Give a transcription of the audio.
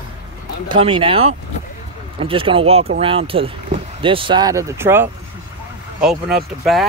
Coming out, I'm just going to walk around to this side of the truck, open up the back.